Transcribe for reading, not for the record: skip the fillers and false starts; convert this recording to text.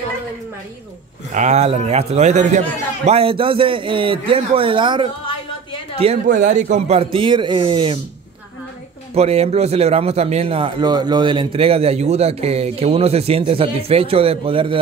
De mi marido. Ah, la negaste. No, ya te decía. Vaya, entonces, tiempo de dar y compartir. Por ejemplo, celebramos también lo de la entrega de ayuda, que uno se siente satisfecho de poder